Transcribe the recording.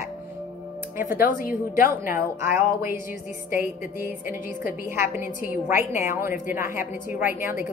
And for those of you who don't know, I always usually state that these energies could be happening to you right now. And if they're not happening to you right now, they could